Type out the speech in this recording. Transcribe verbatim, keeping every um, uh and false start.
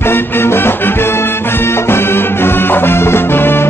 (no speech)